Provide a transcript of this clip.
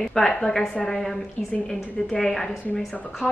But like I said, I am easing into the day. I just made myself a coffee.